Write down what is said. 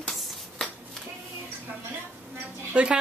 They're kind